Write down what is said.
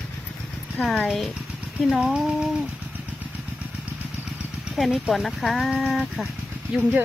ถ่ายพี่น้อง แค่นี้ก่อนนะคะค่ะ ยุงเยอะ